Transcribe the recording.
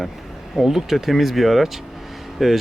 Oldukça temiz bir araç.